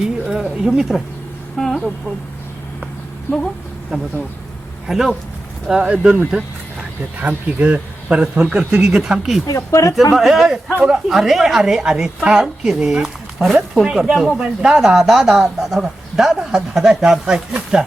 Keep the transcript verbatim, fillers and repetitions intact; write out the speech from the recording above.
ही, अ, ह्यो मित्र आहे. हं. बघू. थांबा थांबा. हॅलो, अ, दोन मिनिटं. अगं थांब की ग, परत फोन करतो की ग, थांब की. नाही का, परत थांब की इथं ब- ए, ए, ग, थांब की ग, परत. अरे अरे अरे थांब की रे, परत फोन नाही, द्या करतो. मोबाईल द्या. दादा दादा दादा दादा दादा दादा दादा.